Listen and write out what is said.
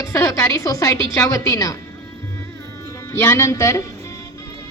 सहकारी सोसायटीच्या वतीनं. यानंतर.